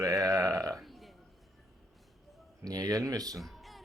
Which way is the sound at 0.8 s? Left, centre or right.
Centre.